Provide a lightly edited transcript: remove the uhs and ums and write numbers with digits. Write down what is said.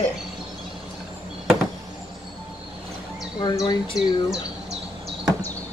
We're going to